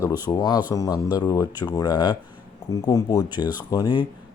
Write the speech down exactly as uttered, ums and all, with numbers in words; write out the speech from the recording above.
సువాసనలు అందరూ వచ్చి కూడా కుంకుమ పూజ చేసుకొని.